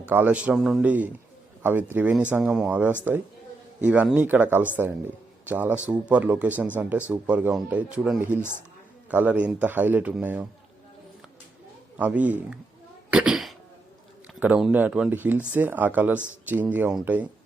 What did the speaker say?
కాళేశ్వరం నుండి అవి త్రివేణి సంగమం అవి వస్తాయి. ఇవన్నీ ఇక్కడ కలుస్తాయండి. చాలా సూపర్ లొకేషన్స్ అంటే సూపర్గా ఉంటాయి. చూడండి హిల్స్ కలర్ ఎంత హైలైట్ ఉన్నాయో. అవి అక్కడ ఉండే అటువంటి హిల్సే ఆ కలర్స్ చేంజ్గా ఉంటాయి.